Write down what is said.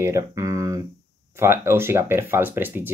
O sigui, per fals prestigi.